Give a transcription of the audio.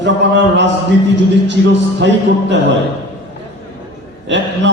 পাড়ার রাজনীতি যদি চিরস্থায়ী করতে হয়, এক।